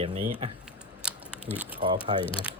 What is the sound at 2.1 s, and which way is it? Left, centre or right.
Speech, right.